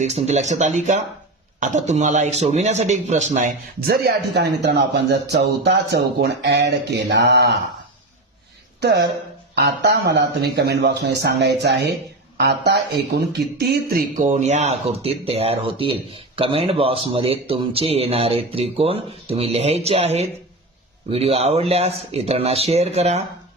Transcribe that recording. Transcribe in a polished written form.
तुमच्या लक्षात आली का? आता तुम्हाला एक सोडविण्यासाठी एक प्रश्न आहे. जर या ठिकाणी मित्रांनो आपण जर चौथा चौकोन ॲड केला तर आता मला तुम्ही कमेंट बॉक्समध्ये सांगायचं आहे, आता एकूण किती त्रिकोण या आकृतीत तयार होतील? कमेंट बॉक्समध्ये तुमचे येणारे त्रिकोण तुम्ही लिहायचे आहेत. व्हिडिओ आवडल्यास इतरांना शेअर करा.